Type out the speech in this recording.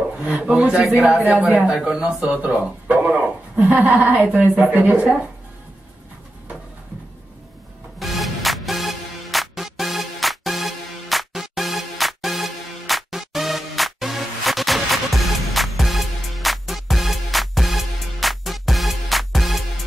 Pues muchas gracias por estar con nosotros. ¿Cómo no? Esto es Stereo Chat.